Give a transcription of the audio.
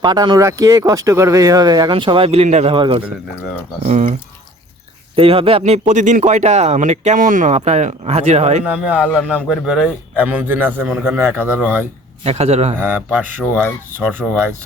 পাটানুরা কে কষ্ট করবে এইভাবে, এখন সবাই ব্লেন্ডার ব্যবহার করছে। ব্লেন্ডার ব্যবহার করছে। তো এইভাবে আপনি প্রতিদিন কয়টা, মানে কেমন আপনার হাজিরা হয়? আমি আল্লাহর নাম করে বেরোই, এমন দিন আছে মনে করেন 1000 হয়। 1000 হয়। হ্যাঁ, 500 হয়, 600 হয়।